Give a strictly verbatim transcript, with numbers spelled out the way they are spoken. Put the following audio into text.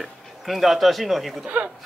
んで新しいのを引くと。